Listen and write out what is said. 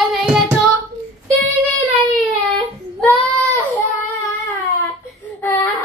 नहीं है तो टीवी नहीं है।